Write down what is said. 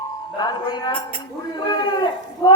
దానిపైన.